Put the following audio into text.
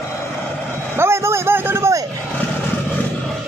Bawi, bawi, bawi, tulo bawi.